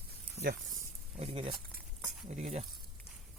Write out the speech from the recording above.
যা ওইদিকে যা, ওইদিকে যা।